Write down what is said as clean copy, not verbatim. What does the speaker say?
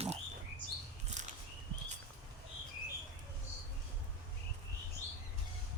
Mo.